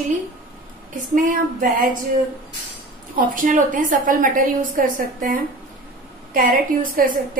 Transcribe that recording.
इसमें आप veg optional होते हैं, सफल मटर यूज कर सकते हैं, कैरेट यूज कर सकते।